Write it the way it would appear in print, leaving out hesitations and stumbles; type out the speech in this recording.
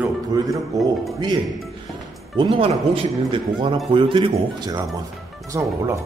보여드렸고, 위에 원룸 하나 공실 있는데 그거 하나 보여드리고 제가 한번 옥상으로 올라가.